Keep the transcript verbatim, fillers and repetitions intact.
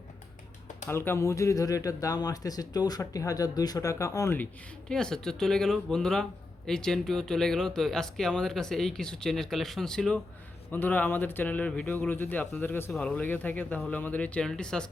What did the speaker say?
হালকা মজুরি ধরে এটার দাম আসতেছে চৌষট্টি হাজার দুইশো টাকা অনলি, ঠিক আছে? তো চলে গেল বন্ধুরা, এই চেনটিও চলে গেল। তো আজকে আমাদের কাছে এই কিছু চেনের কালেকশন ছিল। বন্ধুরা, আমাদের চ্যানেলের ভিডিওগুলো যদি আপনাদের কাছে ভালো লেগে থাকে, তাহলে আমাদের এই চ্যানেলটি সাবস্ক্রাইব।